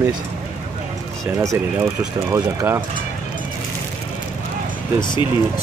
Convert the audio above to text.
Se han acelerado estos trabajos acá. De